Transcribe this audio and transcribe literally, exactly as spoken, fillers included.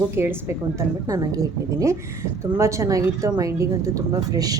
ಕೇಳಿಸ್ಬೇಕು ಅಂತ ಅಂದ್ಬಿಟ್ಟು ನಾನು ಹಂಗೆ ಇಟ್ಟಿದ್ದೀನಿ. ತುಂಬ ಚೆನ್ನಾಗಿತ್ತು, ಮೈಂಡಿಗಂತೂ ತುಂಬ ಫ್ರೆಶ್.